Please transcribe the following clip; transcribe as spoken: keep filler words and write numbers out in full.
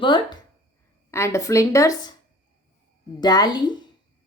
Bert and Flinders, Daly.